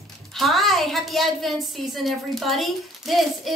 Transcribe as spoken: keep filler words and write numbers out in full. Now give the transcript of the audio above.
Hi, happy Advent season, everybody. This is